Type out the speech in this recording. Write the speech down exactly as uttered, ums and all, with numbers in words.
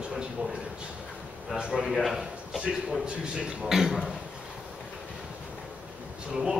twenty-one minutes. That's running at six point two six miles per hour. So the